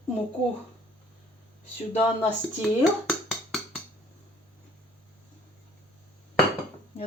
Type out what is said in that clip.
Муку сюди на стіл. Я